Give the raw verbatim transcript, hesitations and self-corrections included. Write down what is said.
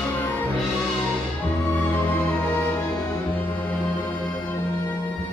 (no speech)